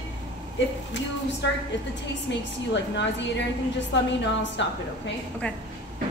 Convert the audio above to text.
If the taste makes you like nauseated or anything, just let me know. I'll stop it, okay? Okay.